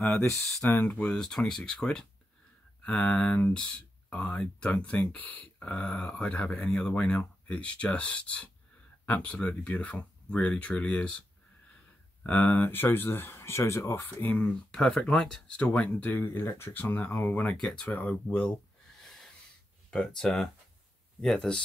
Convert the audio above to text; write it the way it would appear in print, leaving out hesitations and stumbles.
This stand was 26 quid, and I don't think I'd have it any other way now. It's just absolutely beautiful. Really, truly is. Shows it off in perfect light. Still waiting to do electrics on that. Oh, when I get to it, I will. But yeah, there's